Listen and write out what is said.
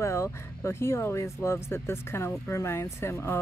Well, so he always loves that this kind of reminds him